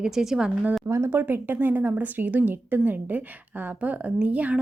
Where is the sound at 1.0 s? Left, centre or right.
Right.